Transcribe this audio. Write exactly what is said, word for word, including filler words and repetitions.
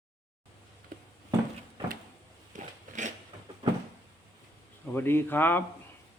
สวัสดีครับ